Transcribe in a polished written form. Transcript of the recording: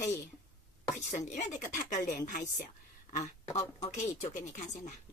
以，因為那個他個臉太小啊，我可以做給你看先啦。